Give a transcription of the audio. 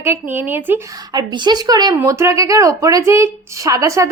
Cake নিয়ে নিয়েছি। আর বিশেষ করে মথুরা কেকের ওপরে যেই সাদা সাদা।